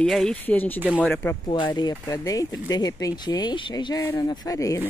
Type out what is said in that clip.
E aí, se a gente demora pra pôr a areia pra dentro, de repente enche, aí já era nossa areia, né?